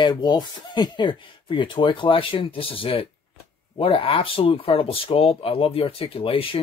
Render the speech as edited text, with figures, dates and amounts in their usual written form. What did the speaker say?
Wolf for your toy collection, this is it. What an absolute incredible sculpt. I love the articulation.